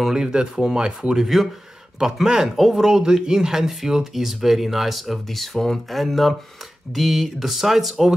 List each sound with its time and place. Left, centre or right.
0.0 s speech: centre
1.2 s speech: centre